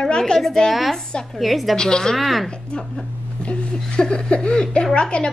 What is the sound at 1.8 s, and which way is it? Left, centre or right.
Speech, left.